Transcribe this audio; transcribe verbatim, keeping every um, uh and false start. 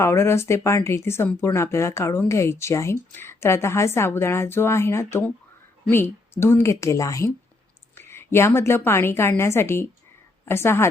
Powder असते पांढरी, ती संपूर्ण आपल्याला काढून घ्यायची आहे. तर आता हा साबुदाणा जो आहे ना तो मी धुवून घेतलेला आहे. यामधलं पाणी काढण्यासाठी असा हात.